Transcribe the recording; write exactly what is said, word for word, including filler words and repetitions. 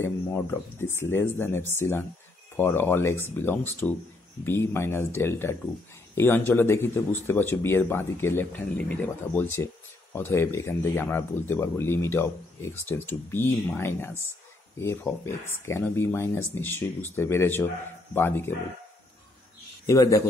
Mod of this less than epsilon for all x belongs to b minus delta to. এই অঞ্চলটা দেখি তো বুঝতে পারছো, বি এর বাঁদিকে লেফট হ্যান্ড লিমিটের কথা বলছে। অতএব এখান থেকে আমরা বলতে পারবো limit of x tends to b minus f of x। কেন বি মাইনাস নিশ্চয়ই বুঝতে পেরেছো, বাঁদিকে বল। এবার দেখো।